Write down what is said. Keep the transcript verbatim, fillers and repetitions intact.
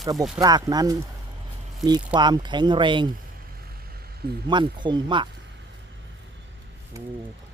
ระบบรากนั้น มีความแข็งแรง มั่นคงมาก โอ้